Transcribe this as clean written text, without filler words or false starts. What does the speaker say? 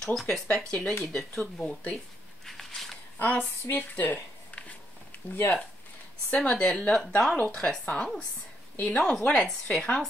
Trouve que ce papier-là, il est de toute beauté. Ensuite, il y a ce modèle-là dans l'autre sens. Et là, on voit la différence.